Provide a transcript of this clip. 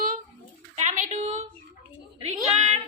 ટામેટું, રીંગણ.